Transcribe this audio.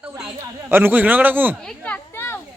अरे नको, इकडं नको टाकू.